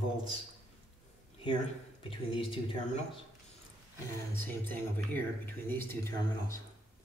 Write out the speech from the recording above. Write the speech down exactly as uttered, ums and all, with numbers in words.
Volts here between these two terminals, and same thing over here between these two terminals.